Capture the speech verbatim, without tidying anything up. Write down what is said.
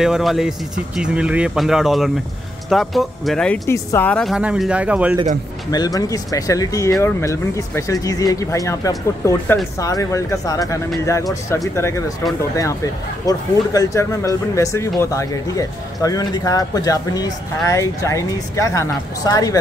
Flavour वाले ऐसी चीज़ मिल रही है पंद्रह डॉलर में। तो आपको वैरायटी सारा खाना मिल जाएगा वर्ल्ड का। मेलबर्न की स्पेशलिटी ये है और मेलबर्न की स्पेशल चीज़ ये है कि भाई यहाँ पे आपको टोटल सारे वर्ल्ड का सारा खाना मिल जाएगा और सभी तरह के रेस्टोरेंट होते हैं यहाँ पे। और फूड कल्चर में मेलबर्न वैसे भी बहुत आगे है, ठीक है। तो अभी मैंने दिखाया आपको जापानीज़, थाई, चाइनीज़, क्या खाना आपको सारी।